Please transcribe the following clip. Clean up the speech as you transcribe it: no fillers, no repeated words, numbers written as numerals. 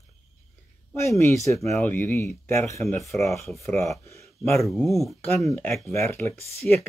Baie mense het my al hierdie tergende vraag gevra, maar hoe kan ek werklik seker